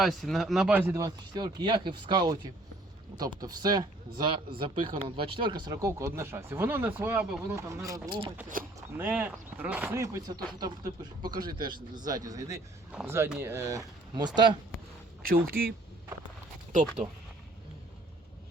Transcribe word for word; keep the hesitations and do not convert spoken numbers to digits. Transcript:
На, на базі двадцять чотири, як і в скауті. Тобто все за, запихано двадцять чотири, сорок, одне шасі. Воно не слабе, воно там не розломиться, не розсипеться, то що там ти пишеш. Покажи теж ззаді, зайди, задні е, моста, чулки. Тобто.